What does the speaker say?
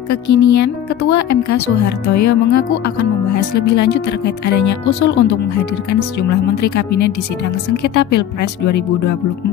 Kekinian, Ketua MK Suhartoyo mengaku akan membahas lebih lanjut terkait adanya usul untuk menghadirkan sejumlah menteri kabinet di sidang sengketa Pilpres 2024.